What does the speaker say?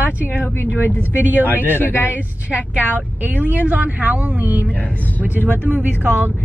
Watching, I hope you enjoyed this video. Make sure you guys check out Aliens on Halloween, which is what the movie's called.